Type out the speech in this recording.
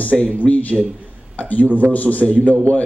Same region, Universal said, you know what?